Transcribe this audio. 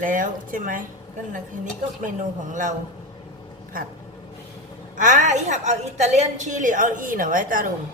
แล้วใช่ไหมก็ทีนี้ก็เมนูของเรา ผัด Ich hab auch Italian Chili auch in, weiter rum.